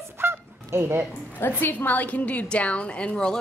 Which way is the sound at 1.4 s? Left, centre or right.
Left.